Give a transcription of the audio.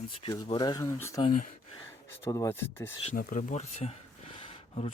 Принципі, в збереженому стані. 120 тисяч на приборці.